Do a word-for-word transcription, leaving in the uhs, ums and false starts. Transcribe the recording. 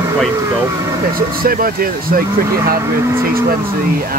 Way into golf. Okay, so same idea that, say, cricket had with the T twenty.